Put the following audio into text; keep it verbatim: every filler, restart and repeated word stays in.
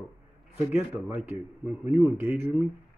Forget the liking. When, when you engage with me,